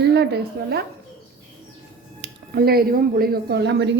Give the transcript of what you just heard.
നല്ല ടേസ്റ്റുള്ള, നല്ല എരിവും പുളിയും ഒക്കെ ഉള്ള മുരിങ്ങ.